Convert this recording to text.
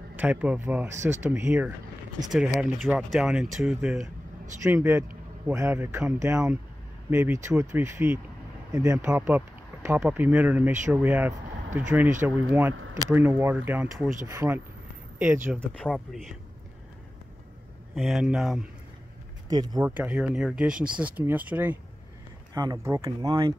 Type of system here. Instead of having to drop down into the stream bed, we'll have it come down maybe 2 or 3 feet and then pop up emitter to make sure we have the drainage that we want to bring the water down towards the front edge of the property. And did work out here in the irrigation system yesterday on a broken line.